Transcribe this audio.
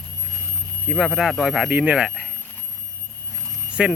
พิมพ์ว่าพระธาตุดอยผาดินเนี่ยแหละ เส้น